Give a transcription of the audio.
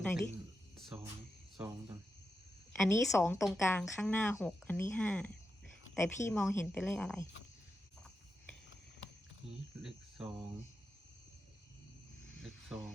หน่อยดิ เป็น2 2ตรง อันนี้2ตรงกลางข้างหน้า6อันนี้5แต่พี่มองเห็นเป็นเลขอะไร นี้เลข2เลข2